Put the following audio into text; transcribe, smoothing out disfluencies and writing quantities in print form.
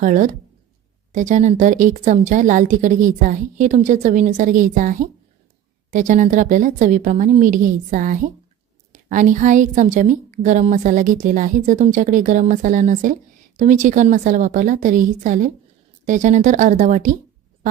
हळद, त्याच्यानंतर 1 चमचा लाल तिखट घ्यायचा आहे, हे तुमच्या चवीनुसार घ्यायचं आहे. त्याच्यानंतर आपल्याला चवीप्रमाणे मीठ घ्यायचं आहे आणि हा 1 चमचा मी गरम मसाला घेतलेला आहे. जर तुमच्याकडे गरम मसाला नसेल, तुम्ही चिकन मसाला वापरला तरीही चालेल. त्याच्यानंतर अर्धा वाटी.